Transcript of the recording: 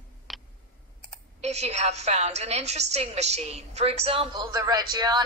If you have found an interesting machine, for example the Reggiane